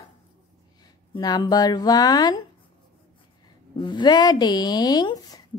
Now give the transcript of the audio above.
Number 1, weddings.